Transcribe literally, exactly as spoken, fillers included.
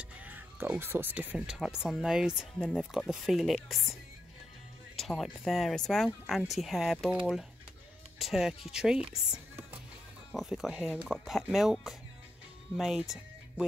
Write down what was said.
Got all sorts of different types on those. And then they've got the Felix type there as well. Anti-hair ball turkey treats. What have we got here? We've got pet milk made with